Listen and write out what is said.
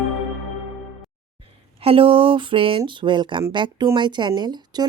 Hello friends, welcome back to my channel. চলে